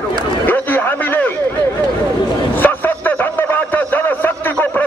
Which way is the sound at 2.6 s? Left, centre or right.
Left.